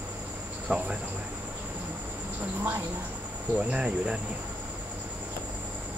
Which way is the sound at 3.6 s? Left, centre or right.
Centre.